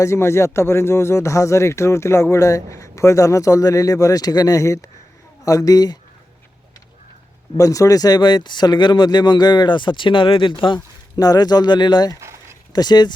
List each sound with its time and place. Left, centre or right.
0.0 s speech: left
7.5 s speech: left
11.2 s speech: left
12.2 s a sound: right
12.7 s speech: left